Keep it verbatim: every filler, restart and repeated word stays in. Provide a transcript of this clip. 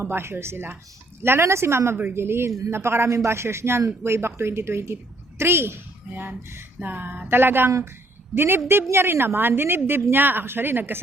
Bashers sila. Lalo na si Mama Virgelyn. Napakaraming bashers niyan way back twenty twenty-three. Ayan. Na talagang dinibdib niya rin naman. Dinibdib niya. Actually, nagkasakit.